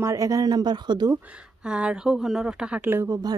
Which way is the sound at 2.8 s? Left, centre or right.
Right.